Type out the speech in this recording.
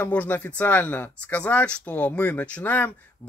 Можно официально сказать, что мы начинаем.